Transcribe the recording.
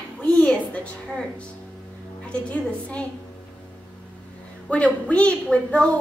We as the church are to do the same. We're to weep with those.